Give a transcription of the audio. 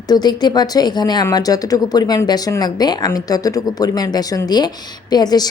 তো দেখতে পাচ্ছ এখানে আমার যতটুকু পরিমাণ বেসন লাগবে আমি ততটুকু পরিমাণ বেসন দিয়ে পেঁয়াজের।